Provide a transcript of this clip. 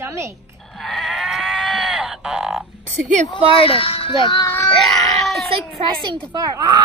Stomach. It farted. Like, it's like pressing to fart.